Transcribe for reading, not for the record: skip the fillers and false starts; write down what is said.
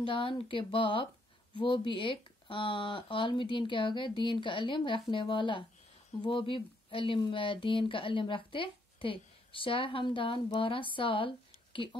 हमदान के बाप वो भी एक आलमी दीन क्या हो गए, दीन का इल्म रखने वाला, वो भी इल्म दीन का इल्म रखते थे। शाह हमदान 12 साल की।